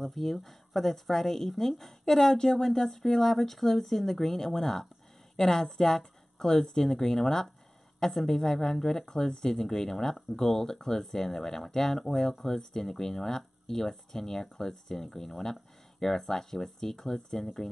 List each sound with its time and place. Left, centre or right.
0.0 s speech: centre